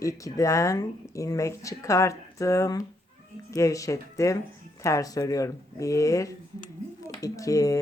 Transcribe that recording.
2'den ilmek çıkarttım, gevşettim, ters örüyorum. 1, 2.